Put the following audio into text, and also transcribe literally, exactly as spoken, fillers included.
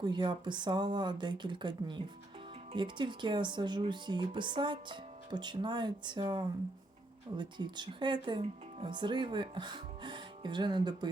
Я писала декілька днів. Як тільки я сажусь її писати, починаються летіть шахеди, взрывы, і вже не дописую.